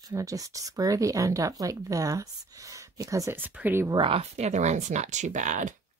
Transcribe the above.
I'll just square the end up like this because it's pretty rough. The other one's not too bad.